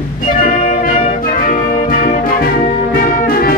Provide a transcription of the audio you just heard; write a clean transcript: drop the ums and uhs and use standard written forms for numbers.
(no speech)